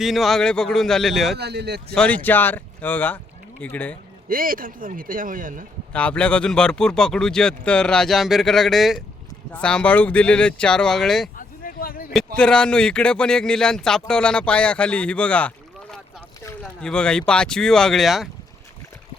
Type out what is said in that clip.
तीन वागळे पकडून झालेले आहेत, सॉरी चार. हे बघा इकडे. ए थांब थांब, इथं या ना. तर आपल्याकडून भरपूर पकडूचे आहेत, तर राजा आंबेडकराकडे सांभाळूक दिलेले आहेत चार वागळे. मित्रांनो, इकडे पण एक निल्यान चापटवला ना पायाखाली. ही बघा, ही बघा, ही पाचवी वागळ्या.